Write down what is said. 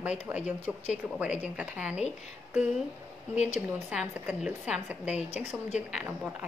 បីធ្វើឲ្យយើងជោគជ័យគ្រប់អ្វីដែលយើងប្រាថ្នានេះគឺមានចំនួន30គន្លឹះ30 day។ អញ្ចឹងសូមយើងអនុវត្តឲ្យ។